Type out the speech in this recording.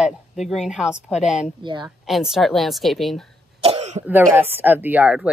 The greenhouse put in and start landscaping the rest of the yard.